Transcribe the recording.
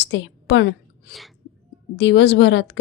असते, पण दिवसभरात.